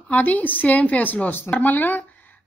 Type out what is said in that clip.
అది సేమ్ ఫేస్లో వస్తుంది. నార్మల్గా.